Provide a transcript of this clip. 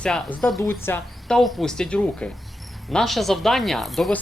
Здадуться та опустять руки. Наше завдання довести.